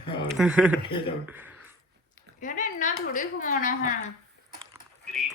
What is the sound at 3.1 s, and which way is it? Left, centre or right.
Speech, left.